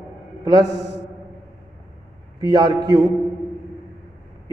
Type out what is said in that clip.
plus PR cube.